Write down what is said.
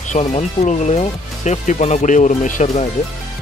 So அந்த மண்புழுகளையும் safety பண்ணக்கூடிய ஒரு மெஷர் தான் இது.